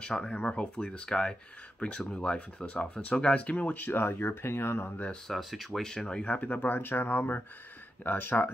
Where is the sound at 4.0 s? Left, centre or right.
Left.